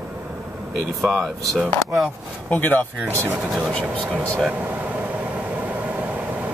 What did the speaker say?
85. So, well, we'll get off here and see what the dealership is going to say.